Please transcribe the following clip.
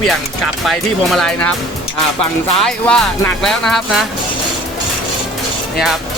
เหวี่ยงกลับไปที่พวงมาลัยนะครับฝั่งซ้ายว่าหนักแล้วนะครับนะ นี่ครับ